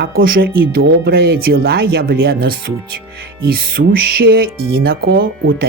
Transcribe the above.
Якоже и добрая дела явлена суть, и сущая иноко.